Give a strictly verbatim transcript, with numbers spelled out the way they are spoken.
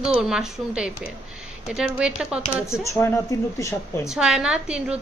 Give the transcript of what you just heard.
Mushroom টাইপের। এটার ওয়েটটা কত আছে? ছয় আনা তিন রত্তি সাত পয়েন্ট। ছয় আনা তিন।